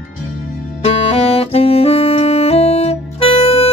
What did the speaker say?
(no speech)